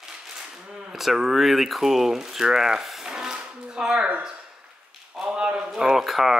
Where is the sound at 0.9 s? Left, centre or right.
Centre.